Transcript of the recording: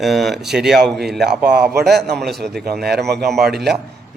ശരിയാവുകയില്ല. അപ്പോൾ അവിടെ നമ്മൾ ശ്രദ്ധിക്കണം, നേരം വെക്കാൻ പാടില്ല.